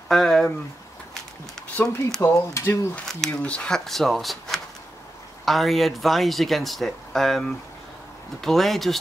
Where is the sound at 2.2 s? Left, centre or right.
Left.